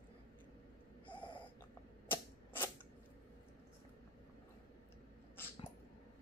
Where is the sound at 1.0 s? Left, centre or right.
Left.